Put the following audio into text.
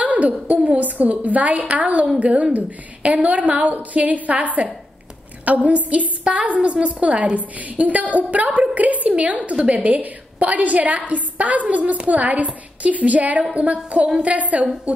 Quando o músculo vai alongando, é normal que ele faça alguns espasmos musculares. Então, o próprio crescimento do bebê pode gerar espasmos musculares que geram uma contração.